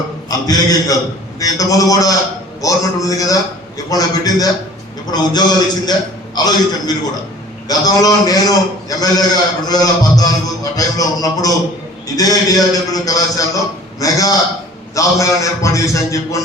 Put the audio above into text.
అంత తేలికేం కాదు. అంటే ఇంతకుముందు కూడా గవర్నమెంట్ ఉంది కదా, ఎప్పుడైనా పెట్టిందా, ఎప్పుడైనా ఉద్యోగాలు ఇచ్చిందా? ఆలోచించండి మీరు కూడా. గతంలో నేను ఎమ్మెల్యేగా 2014 ఆ టైంలో ఉన్నప్పుడు ఇదే డిఆర్డబ్ల్యూ కళాశాలలో మెగా జాబ్ మేళాను ఏర్పాటు చేశానని చెప్పుకొని.